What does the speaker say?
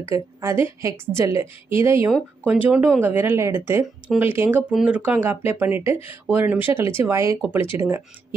இருக்குது, அது hex gel. இதையும் கொஞ்சோண்டு உங்கள் விரலில் எடுத்து உங்களுக்கு எங்கே புண்ணு இருக்கோ அங்கே அப்ளை பண்ணிவிட்டு ஒரு நிமிஷம் கழித்து வாயை கொப்பளிச்சிடுங்க.